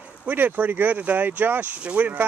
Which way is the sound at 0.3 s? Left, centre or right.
Right.